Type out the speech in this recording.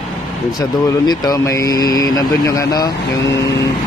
Dun sa dulo nito, may nandun yung ano, yung